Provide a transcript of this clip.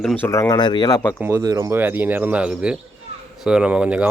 சொல்கிறாங்க. ஆனால் ரியலாக பார்க்கும்போது ரொம்பவே அதிக நேரம் தான் ஆகுது. ஸோ நம்ம கொஞ்சம்.